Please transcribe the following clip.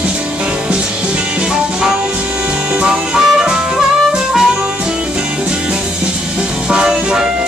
(no speech)